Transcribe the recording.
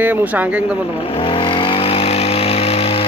Musang King teman-teman.